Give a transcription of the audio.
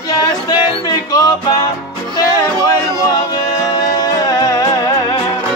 Ya está en mi copa, te vuelvo a ver.